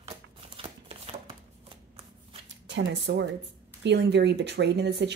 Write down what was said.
Ten of Swords. Feeling very betrayed in the situation.